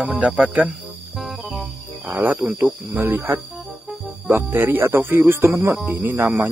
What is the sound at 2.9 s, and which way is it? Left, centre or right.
Speech, right.